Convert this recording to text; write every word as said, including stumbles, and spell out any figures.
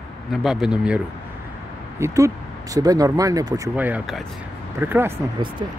На Бабиному Яру. І тут себе нормально почуває акація. Прекрасно росте.